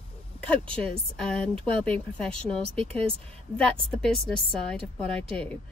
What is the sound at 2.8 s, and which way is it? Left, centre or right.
Speech, right.